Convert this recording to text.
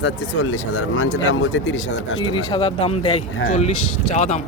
যাচ্ছে 40,000, মানুষের দাম বলছে 30,000। 30,000 দাম দেয়, 40 চাওয়া দাম।